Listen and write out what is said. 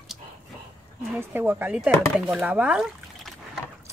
Este guacalito ya lo tengo lavado.